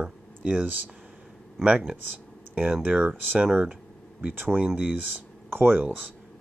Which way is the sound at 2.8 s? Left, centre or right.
Right.